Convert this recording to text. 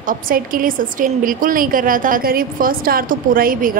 Upside के लिए sustain बिल्कुल नहीं कर रहा था। करीब फर्स्ट आवर तो पूरा ही बिगड़ा।